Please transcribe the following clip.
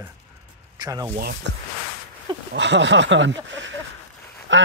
Trying to walk on.